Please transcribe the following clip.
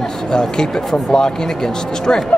Keep it from blocking against the string.